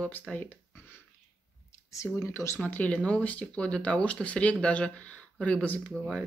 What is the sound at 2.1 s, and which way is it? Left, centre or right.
Speech, left.